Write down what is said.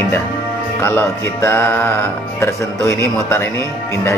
Pindah. Kalau kita tersentuh ini mutar ini pindah.